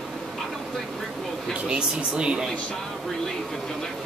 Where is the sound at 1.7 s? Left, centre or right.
Centre.